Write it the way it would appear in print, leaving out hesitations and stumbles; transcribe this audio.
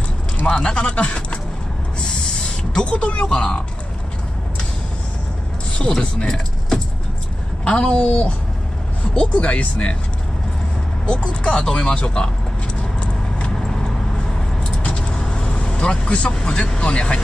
まあ、なかなかどこ止めようかな。そうですね。奥がいいですね。奥側止めましょうか。トラックショップジェットに入っ